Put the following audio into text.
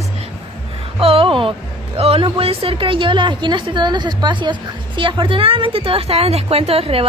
Oh, oh, no puede ser, Crayola, llenaste todos los espacios. Sí, afortunadamente todo está en descuentos, rebajas.